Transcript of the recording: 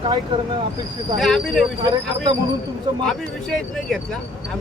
काय करणं अपेक्षित आहे? नाही, आम्ही नाही कार्यकर्ता म्हणून तुमचं मत? आम्ही विषयच नाही घेतला.